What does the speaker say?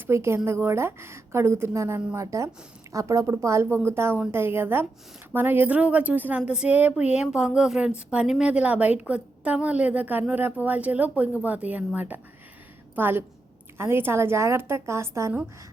పొయ్యి కింద కూడా కడుగుతున్నాను అనమాట. అప్పుడప్పుడు పాలు పొంగుతూ ఉంటాయి కదా, మనం ఎదురుగా చూసినంతసేపు ఏం పొంగవు ఫ్రెండ్స్. పని మీద ఇలా బయటకు వస్తామో లేదో కన్ను రెప్పవాల్చేలో పొంగిపోతాయి అన్నమాట పాలు. అందుకే చాలా జాగ్రత్తగా కాస్తాను.